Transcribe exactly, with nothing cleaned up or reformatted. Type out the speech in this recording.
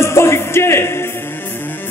Fucking get it!